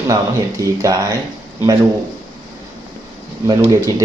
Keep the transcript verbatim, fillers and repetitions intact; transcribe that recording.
Nào nó hiển thị cái menu menu điều chỉnh.